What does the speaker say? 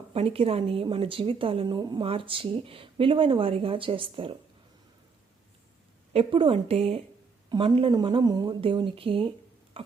పనికిరాని మన జీవితాలను మార్చి విలువైన వారిగా చేస్తారు. ఎప్పుడు అంటే మనలను మనము దేవునికి.